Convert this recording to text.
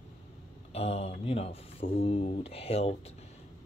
You know, food, health.